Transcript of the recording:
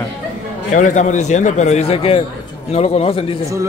Eso le estamos diciendo, pero dice que no lo conocen, dice.